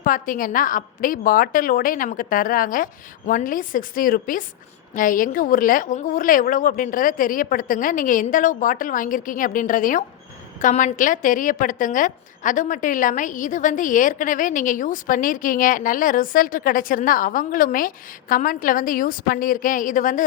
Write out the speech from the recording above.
பார்த்தீங்கன்னா அப்படி பாட்டிலோடே நமக்கு தர்றாங்க. Only 60 rupees. எங்கள் ஊரில், உங்கள் ஊரில் எவ்வளவு அப்படின்றத தெரியப்படுத்துங்க. நீங்கள் எந்த அளவு பாட்டில் வாங்கியிருக்கீங்க அப்படின்றதையும் கமெண்ட்டில் தெரியப்படுத்துங்க. அது மட்டும் இல்லாமல் இது வந்து ஏற்கனவே நீங்கள் யூஸ் பண்ணியிருக்கீங்க, நல்ல ரிசல்ட் கிடச்சிருந்தா அவங்களுமே கமெண்ட்டில் வந்து யூஸ் பண்ணியிருக்கேன், இது வந்து.